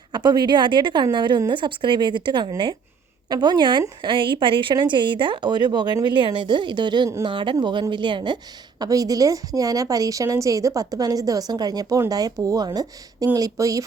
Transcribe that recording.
അപ്പോൾ വീഡിയോ ആദ്യമായിട്ട് കാണുന്നവരൊന്ന് സബ്സ്ക്രൈബ് ചെയ്തിട്ട് കാണണേ. അപ്പോൾ ഞാൻ ഈ പരീക്ഷണം ചെയ്ത ഒരു ബൊഗൻവില്ലയാണിത്. ഇതൊരു നാടൻ ബൊഗൻവില്ലയാണ്. അപ്പോൾ ഇതിൽ ഞാൻ ആ പരീക്ഷണം ചെയ്ത് 10-15 ദിവസം കഴിഞ്ഞപ്പോൾ ഉണ്ടായ പൂവാണ് നിങ്ങളിപ്പോൾ ഈ